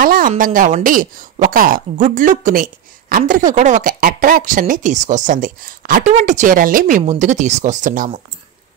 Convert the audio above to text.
అందంగా ఉండి ఒక గుడ్ లుక్ని, అందరికీ కూడా ఒక అట్రాక్షన్ని తీసుకొస్తుంది. అటువంటి చీరల్ని మేము ముందుకు తీసుకొస్తున్నాము.